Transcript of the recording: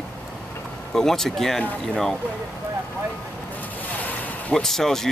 But once again, you know, what sells